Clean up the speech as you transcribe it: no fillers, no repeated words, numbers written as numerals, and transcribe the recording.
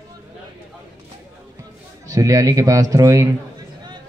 सुलियाली के पास थ्रोइंग।